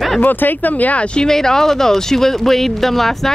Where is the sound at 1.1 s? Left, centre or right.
Centre.